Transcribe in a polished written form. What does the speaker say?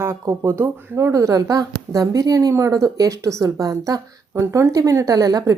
ಹಾಕೋಬೋದು. ನೋಡಿದ್ರಲ್ವಾ ದಮ್ ಬಿರಿಯಾನಿ ಮಾಡೋದು ಎಷ್ಟು ಸುಲಭ ಅಂತ. ಒಂದು 20 ಮಿನಿಟಲ್ಲೆಲ್ಲ.